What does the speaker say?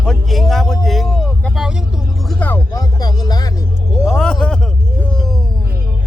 คนจริงครับ คนจริง โอ้ กระเป๋ายังตุงอยู่คือเก่า ว่ากระเป๋าเงินล้านนี่ โอ้ โอ้